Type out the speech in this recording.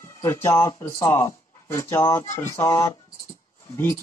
प्रचार प्रसार, प्रचार प्रसार भी।